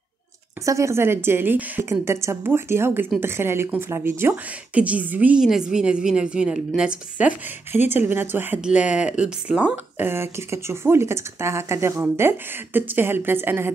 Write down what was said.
صافي غزالات ديالي، كنت درتها بوحديها وقلت ندخلها لكم في la vidéo، كتجي زوينة زوينة زوينة زوينة البنات بزاف. خديت البنات واحد البصله كيف كتشوفوا اللي كتقطعها هكا des rondelles، درت فيها البنات أنا.